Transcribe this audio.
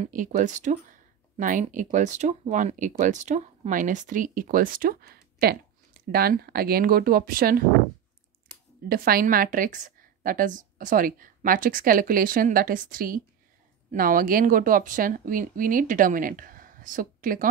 Equals to 9 equals to 1 equals to minus 3 equals to 10. Done. Again go to option, define matrix, that is, sorry, matrix calculation, that is 3. Now again go to option, we need determinant. So click on.